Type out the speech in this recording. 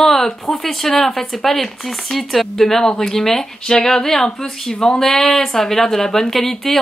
Professionnel en fait, c'est pas les petits sites de merde entre guillemets. J'ai regardé un peu ce qu'ils vendaient, ça avait l'air de la bonne qualité.